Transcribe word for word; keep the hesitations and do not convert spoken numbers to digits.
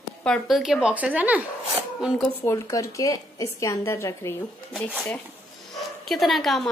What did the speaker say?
Purple के boxes है ना, उनको फोल्ड करके इसके अंदर रख रही हूँ। देखते हैं कितना काम।